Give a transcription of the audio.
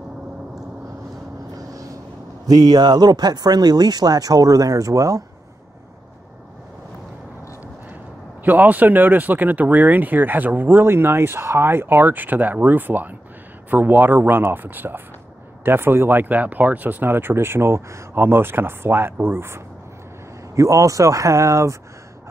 The little pet-friendly leash latch holder there as well. You'll also notice looking at the rear end here, it has a really nice high arch to that roof line for water runoff and stuff. Definitely like that part, so it's not a traditional, almost kind of flat roof. You also have